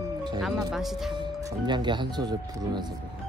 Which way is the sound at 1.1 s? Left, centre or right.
Centre.